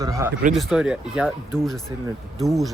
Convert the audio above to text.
Дорога. Предісторія, я дуже сильно, дуже.